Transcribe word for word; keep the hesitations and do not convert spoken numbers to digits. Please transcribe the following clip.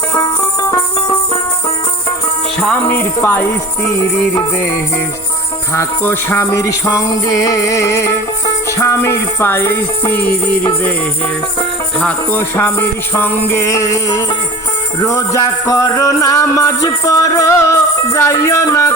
স্বামীর পায়ে স্ত্রীর বেহেশত, থাকো স্বামীর সঙ্গে। স্বামীর পায়ে স্ত্রীর বেহেশত, থাকো স্বামীর সঙ্গে। রোজা করো, নামাজ পড়ো, যাইও না।